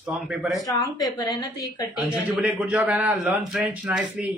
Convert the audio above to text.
Strong paper है। Strong paper है ना, तो ये कटेगा। अंशु जी बोले, गुड जॉब है ना, learn French nicely.